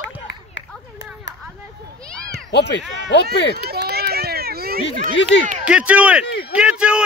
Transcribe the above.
Opet, opet! Idi, idi! Get to it! Get to